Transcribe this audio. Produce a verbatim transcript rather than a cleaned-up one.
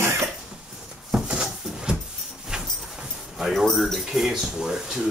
I ordered a case for it too.